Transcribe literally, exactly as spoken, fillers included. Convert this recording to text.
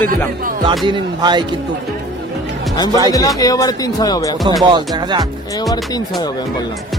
দিলাম। রাজিন ভাই কিন্তু আমি বলে দিলাম এই ওভারে তিন ছয় হবে। প্রথম বল, দেখা যাক। এই ওভারে তিন ছয় হবে আমি বললাম।